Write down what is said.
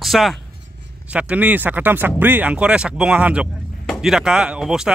Saksa, sakgni, sakgittam, sakbri, angkore sakbonga hanjok. Didaka obosta.